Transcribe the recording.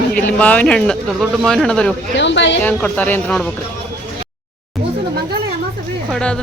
ಇಲ್ಲಿ ಮಾವಿನ ಹಣ್ಣು, ದೊಡ್ಡ ದೊಡ್ಡ ಮಾವಿನ ಹಣ್ಣು ಅದಾರಿ. ಹೆಂಗೆ ಕೊಡ್ತಾರೆ ಅಂತ ನೋಡ್ಬೇಕ್ರಿ. ಕೊಡೋದು.